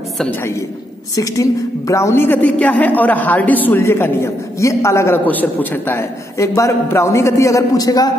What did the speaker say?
समझाइए। 16, ब्राउनी गति क्या है और हार्डी शुल्जे का नियम, ये अलग अलग क्वेश्चन पूछता है। एक बार ब्राउनी गति अगर पूछेगा